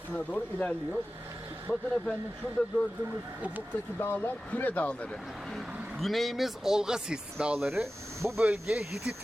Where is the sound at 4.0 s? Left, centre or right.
Left.